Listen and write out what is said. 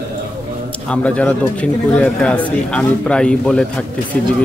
আমরা যারা দক্ষিণ কোরিয়াতে আছি, আমি প্রায়ই বলে থাকতেছি।